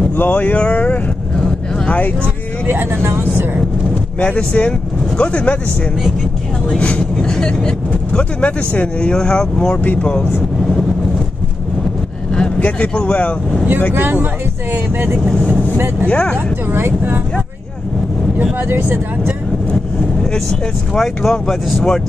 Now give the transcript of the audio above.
Lawyer, IT, Be an announcer. Medicine. Go to medicine. Megyn Kelly. Go to medicine. You'll help more people. Get people well. Your grandma Make people well. is a doctor, right? Yeah. Your mother is a doctor? It's quite long, but it's worth.